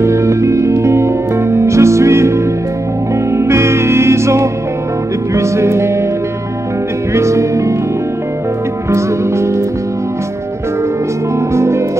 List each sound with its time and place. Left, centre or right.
0.0 s music: right
7.2 s music: right
11.5 s music: right